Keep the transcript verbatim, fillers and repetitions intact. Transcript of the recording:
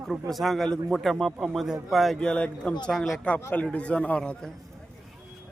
रुपये सांगायला. मोठ्या मापामध्ये आहेत. पाया गेला एकदम चांगल्या टॉप क्वालिटी जनावर राहते.